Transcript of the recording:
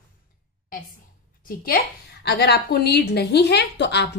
ऐसे, ठीक है। अगर आपको नीड नहीं है तो आप